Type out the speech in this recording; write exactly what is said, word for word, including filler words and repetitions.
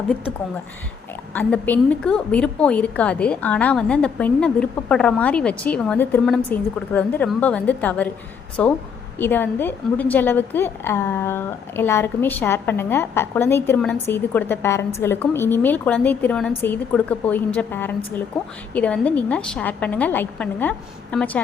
தவிர்த்துக்கோங்க. அந்த பெண்ணுக்கு விருப்பம் இருக்காது, ஆனால் வந்து அந்த பெண்ணை விருப்பப்படுற மாதிரி வச்சு இவங்க வந்து திருமணம் செஞ்சு கொடுக்குறது வந்து ரொம்ப வந்து தவறு. ஸோ இதை வந்து முடிஞ்ச அளவுக்கு எல்லாருக்குமே ஷேர் பண்ணுங்கள். ப குழந்தை திருமணம் செய்து கொடுத்த பேரண்ட்ஸ்களுக்கும் இனிமேல் குழந்தை திருமணம் செய்து கொடுக்க போகின்ற பேரண்ட்ஸ்களுக்கும் இதை வந்து நீங்கள் ஷேர் பண்ணுங்கள், லைக் பண்ணுங்கள். நம்ம சேனல்.